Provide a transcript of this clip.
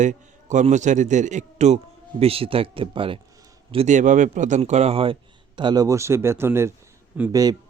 কর্মচারীদের একটু বেশি থাকতে পারে। যদি এভাবে প্রদান করা হয়, তাহলে অবশ্যই বেতনের ব্যয়।